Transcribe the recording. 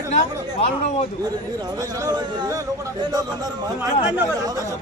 వాళ్ళు కూడా పోదు. మీరు ఆవేశపడకండి. పెద్దలు ఉన్నారు, మాట్లాడినా.